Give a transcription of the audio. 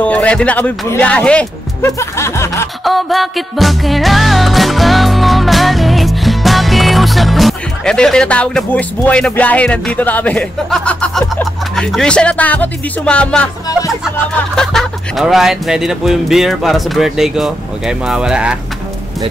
So, ready na kami bumiyahe. Oh, bakit ba kailangan pang umalis? Pakiusap ko. Ito yung tinatawag na buwis buhay na biyahe. Nandito na kami. Yung isa natakot, hindi sumama. Alright, ready na po yung beer para sa birthday ko. Okay, mawawala ah. Let's